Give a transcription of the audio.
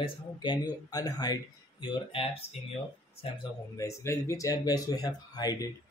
Guys, how can you unhide your apps in your Samsung phone, guys? Guys, which app guys you have hided?